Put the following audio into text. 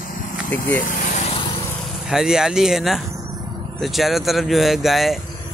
देखिए हरियाली है ना, तो चारों तरफ जो है गाय।